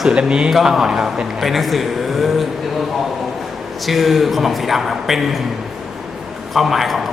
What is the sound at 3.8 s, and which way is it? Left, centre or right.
A man's voice, centre.